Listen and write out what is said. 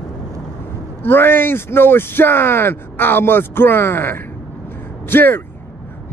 Rain, snow, or shine, I must grind. Jerry.